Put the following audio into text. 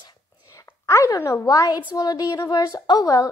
I don't know why it swallowed the universe. Oh well,